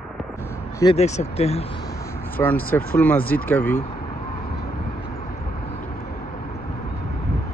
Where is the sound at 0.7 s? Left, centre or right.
Centre.